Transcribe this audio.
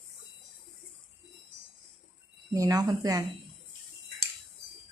นี่เนาะเพื่อนๆ